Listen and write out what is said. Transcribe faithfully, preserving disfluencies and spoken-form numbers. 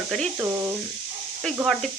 দরকারি। তো ওই ঘর দেখতে।